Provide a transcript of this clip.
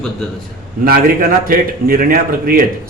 पद्दत आसा. नागरिकांना थेट निर्णय प्रक्रियेत.